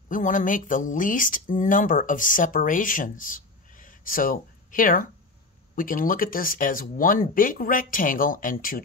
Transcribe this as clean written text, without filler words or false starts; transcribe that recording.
We want to make the least number of separations. So here, we can look at this as one big rectangle and two